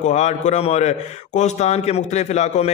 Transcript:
कोहाट, कुरम और कोस्तान के मुख्तलिफ इलाकों में।